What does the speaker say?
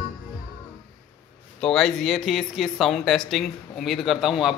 तो गाइज़ ये थी इसकी साउंड टेस्टिंग। उम्मीद करता हूँ।